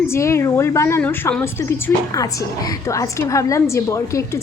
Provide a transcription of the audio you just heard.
যে রোল বানানোর সমস্ত কিছুই আছে। তো আজকে ভাবলাম যে বরকে একটু